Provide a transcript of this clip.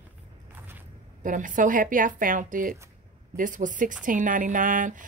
But I'm so happy I found it. This was $16.99.